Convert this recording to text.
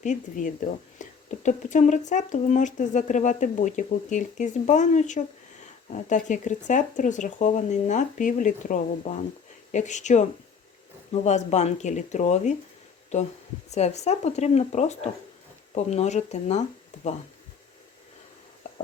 Під відео. Тобто по цьому рецепту ви можете закривати будь-яку кількість баночок, так як рецепт розрахований на півлітрову банку. Якщо у вас банки літрові, то це все потрібно просто помножити на 2.